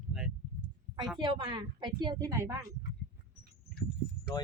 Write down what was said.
อะไร ไปเที่ยวมา ไปเที่ยวที่ไหนบ้าง